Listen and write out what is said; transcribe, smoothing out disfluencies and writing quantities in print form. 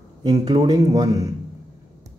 Including 1.